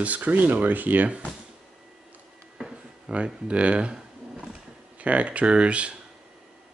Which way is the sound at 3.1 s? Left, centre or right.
Right.